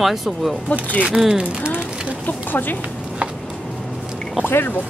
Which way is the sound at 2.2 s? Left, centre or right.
Left.